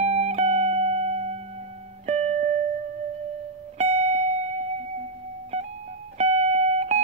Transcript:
(no speech)